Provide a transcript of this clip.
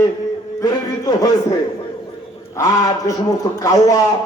প্রেরিত হয়েছে। আর যে সমস্ত কাওয়া।